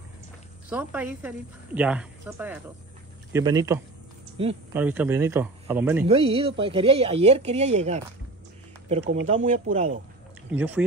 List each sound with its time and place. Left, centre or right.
0.7 s a woman's voice: centre
4.7 s speech: centre
6.0 s speech: centre
9.3 s speech: right
10.5 s a woman's voice: centre